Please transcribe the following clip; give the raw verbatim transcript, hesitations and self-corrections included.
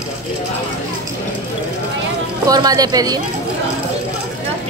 Forma de pedir.